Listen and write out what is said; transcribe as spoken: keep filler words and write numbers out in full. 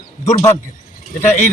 দুর্ভাগ্যের। এটা এই।